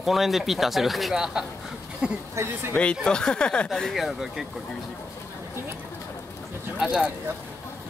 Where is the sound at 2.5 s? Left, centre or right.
Right.